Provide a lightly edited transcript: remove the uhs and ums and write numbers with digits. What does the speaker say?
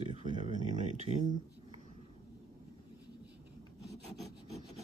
See if we have any 19.